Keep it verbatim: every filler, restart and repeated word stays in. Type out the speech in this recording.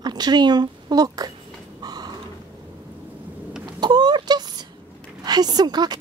A tree, look. Gorgeous. Some cacti.